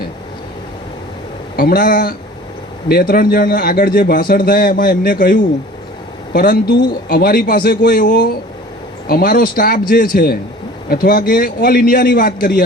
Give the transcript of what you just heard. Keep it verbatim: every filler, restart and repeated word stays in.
હમણાં બે ત્રણ જણ આગળ જે ભાષણ થયા એમાં એમને કહ્યું, પરંતુ અમારી પાસે કોઈ એવો અમારો સ્ટાફ જે છે અથવા કે ઓલ ઇન્ડિયાની વાત કરીએ.